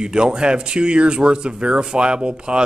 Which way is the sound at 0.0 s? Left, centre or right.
Centre.